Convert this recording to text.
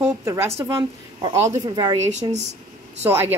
Hope the rest of them are all different variations, so I get